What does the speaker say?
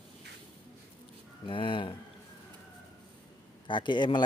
Nah, kaki.